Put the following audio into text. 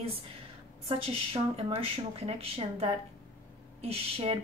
Is such a strong emotional connection that is shared.